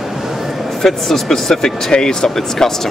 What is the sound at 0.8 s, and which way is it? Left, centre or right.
Speech, centre.